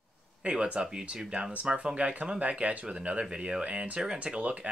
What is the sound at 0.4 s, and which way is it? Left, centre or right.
Speech, right.